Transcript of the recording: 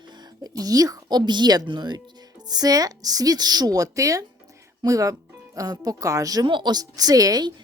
Їх об'єднують. Це світшоти. Ми вам покажемо ось цей.